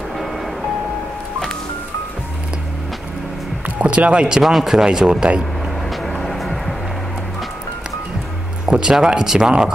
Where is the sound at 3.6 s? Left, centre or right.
Right.